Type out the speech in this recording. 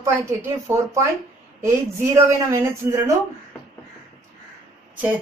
4.8 4.80 நம்ம என்ன செஞ்சிடணும்?